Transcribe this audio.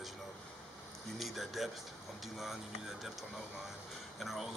You know, you need that depth on D-line, you need that depth on O-line, and our O.